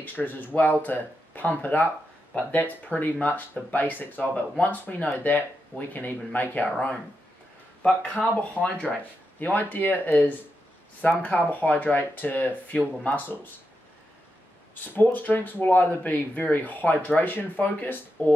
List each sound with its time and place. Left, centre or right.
0.0 s speech: left
7.8 s speech: left
15.0 s speech: left